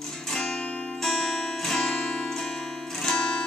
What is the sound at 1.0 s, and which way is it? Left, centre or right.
Music, centre.